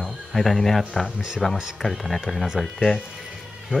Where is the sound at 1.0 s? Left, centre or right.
Right.